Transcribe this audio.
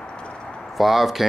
5